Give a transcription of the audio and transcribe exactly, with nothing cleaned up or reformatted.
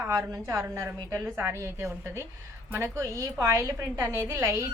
ఆరు నుంచి ఆరున్నర మీటర్లు సారీ అయితే ఉంటుంది. మనకు ఈ ఫాయిల్ ప్రింట్ అనేది లైట్.